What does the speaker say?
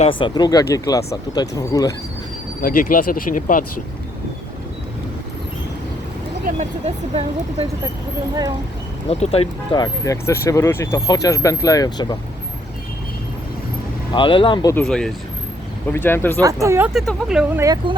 Klasa, druga G-klasa. Tutaj to w ogóle na G-klasę to się nie patrzy. W ogóle Mercedesy, BMW tutaj to tak wyglądają. No tutaj tak, jak chcesz się wyróżnić, to chociaż Bentleyem trzeba. Ale Lambo dużo jeździ. Bo widziałem też z okna. A Toyoty to w ogóle jak u